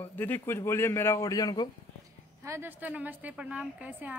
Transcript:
दीदी कुछ बोलिए मेरा ऑडियंस को। हाय दोस्तों, नमस्ते, प्रणाम। कैसे हैं?